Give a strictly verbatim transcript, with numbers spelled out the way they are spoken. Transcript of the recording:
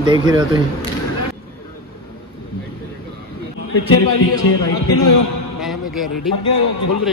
देख ही रहे हो तुम। पीछे पीछे राइट पे मैं मैं रेडी।